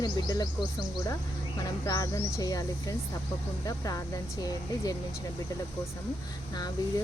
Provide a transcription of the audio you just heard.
బిడ్డల కోసం కూడా మనం ప్రార్థన చేయాలి ఫ్రెండ్స్. తప్పకుండా ప్రార్థన చేయండి జన్మించిన బిడ్డల కోసము. నా వీడియో.